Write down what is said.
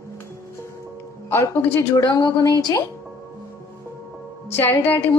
ଅଳ୍ପ କିଛି ଝୁଡ଼ଙ୍ଗକୁ ନେଇଛି, 4ଟା ଏଠି।